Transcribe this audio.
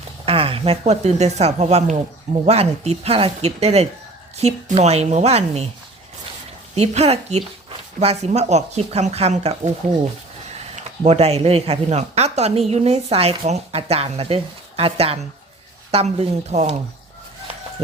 แม่ครัวตื่นแต่เช้าเพราะว่ามื้อวานนี่ติดภารกิจได้คลิปหน่อยมื้อวานนี่ ติดภารกิจว่าสิมาออกคลิปค่ำๆ กับโอ้โห บ่ได้เลยค่ะพี่น้อง เอาตอนนี้อยู่ในสายของอาจารย์ละเด้อ อาจารย์ตำลึงทอง